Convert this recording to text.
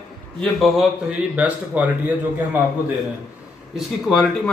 ये बहुत ही best quality है जो कि हम आपको दे रहे हैं। इसकी क्वालिटी।